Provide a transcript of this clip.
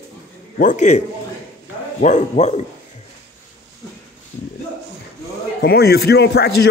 Work it. Work, work. Come on, if you don't practice your